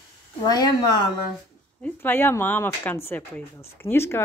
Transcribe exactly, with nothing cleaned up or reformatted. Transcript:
Моя мама. И твоя мама в конце появилась. Книжка.